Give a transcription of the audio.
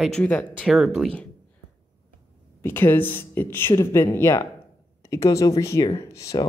I drew that terribly because it should have been, yeah, it goes over here. So.